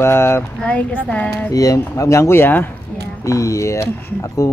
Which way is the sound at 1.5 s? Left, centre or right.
Left.